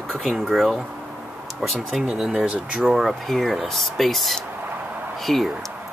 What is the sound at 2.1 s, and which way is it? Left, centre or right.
Speech, centre.